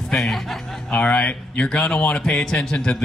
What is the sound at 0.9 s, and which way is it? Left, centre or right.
Speech, centre.